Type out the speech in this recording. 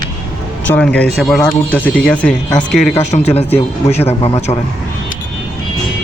চলেন গাইস, এবার রাগ উঠতেছে, ঠিক আছে? আজকে কাস্টম চ্যালেঞ্জ দিয়ে বসে থাকবো আমরা, চলেন।